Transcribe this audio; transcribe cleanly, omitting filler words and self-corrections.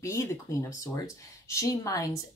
Be the Queen of Swords. She mines.